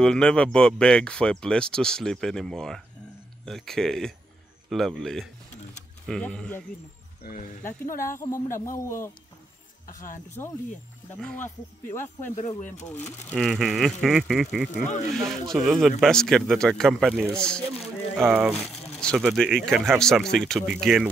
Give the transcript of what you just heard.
Will never beg for a place to sleep anymore. Okay, lovely. Byakhulia bino. Lakini olakhomo mulamwa wuwo akhandu soulia mulamwa wakhwembela olwembo uyu. So there's a basket that accompanies so that they can have something to begin.